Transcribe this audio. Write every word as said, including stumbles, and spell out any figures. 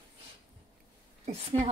इसमें।